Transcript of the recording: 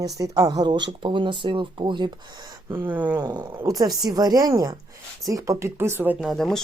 Стоїть. А, горошок повиносили в погріб. Оце всі варення, це їх попідписувати треба. Ми ж